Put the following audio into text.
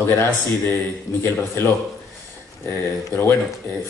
Noguerás y de Miguel Barceló. Pero bueno,